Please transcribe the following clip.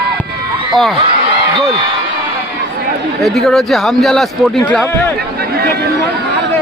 গোল। এদিকে রয়েছে হামজালা sporting club.